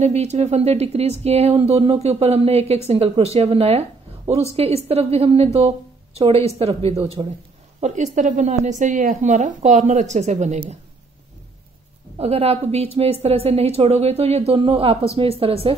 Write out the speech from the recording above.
बीच में फंदे डिक्रीज किए हैं उन दोनों के ऊपर हमने एक एक सिंगल क्रोशिया बनाया और उसके इस तरफ भी हमने दो छोड़े, इस तरफ भी दो छोड़े, और इस तरह बनाने से ये हमारा कॉर्नर अच्छे से बनेगा। अगर आप बीच में इस तरह से नहीं छोड़ोगे तो ये दोनों आपस में इस तरह से।